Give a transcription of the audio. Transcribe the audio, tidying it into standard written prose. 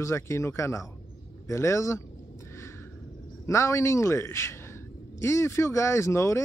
Aqui no canal, beleza? Now in English. If you guys notice,